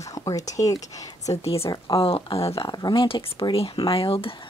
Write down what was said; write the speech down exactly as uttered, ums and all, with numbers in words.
Or take. So these are all of uh, romantic, sporty, mild.